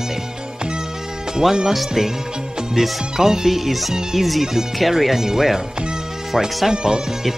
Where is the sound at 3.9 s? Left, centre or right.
Centre.